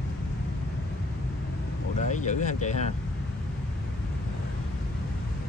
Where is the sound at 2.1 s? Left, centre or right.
Centre.